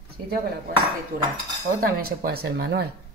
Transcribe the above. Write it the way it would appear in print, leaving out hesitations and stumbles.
Sitio que la puedas triturar. O también se puede hacer manual.